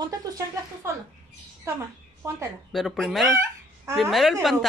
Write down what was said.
Ponte tus chanclas tú solo. Toma, póntela. Pero primero el pantalón.